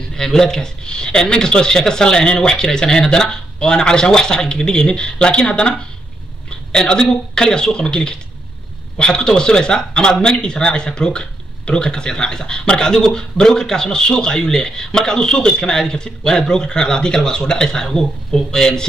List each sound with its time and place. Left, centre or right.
0.1 s speech: centre